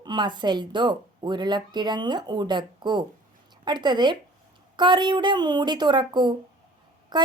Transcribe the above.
മസൽദോ, ഉരുളക്കിഴങ്ങ് ഉടക്കൂ. അടുത്തത് കറിയുടെ മൂടി തുറക്കൂ.